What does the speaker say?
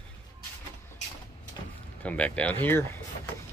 Come back down here.